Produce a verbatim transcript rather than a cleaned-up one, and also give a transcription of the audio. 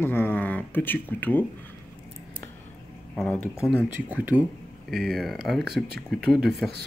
Un petit couteau, voilà, de prendre un petit couteau et euh, avec ce petit couteau de faire